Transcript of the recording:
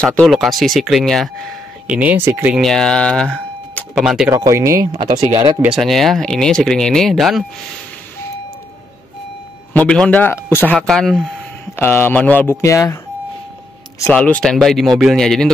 Satu lokasi sikringnya ini, sikringnya pemantik rokok ini atau sigaret biasanya ya, ini sikringnya ini. Dan mobil Honda usahakan manual booknya selalu standby di mobilnya. Jadi untuk